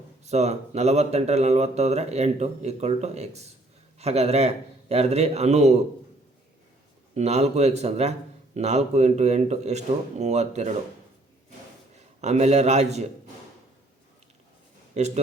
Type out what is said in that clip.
So 48ರಲ್ಲಿ 40 ಹೋದರೆ 8 equal to X. ಹಾಗಾದರೆ ಯಾರ್ದ್ರಿ? ಅನು 4 X ಅಂದರೆ 4 ಇಂಟು 8 ಎಷ್ಟು? 32. ಆಮೇಲೆ ರಾಜ್ ಎಷ್ಟು?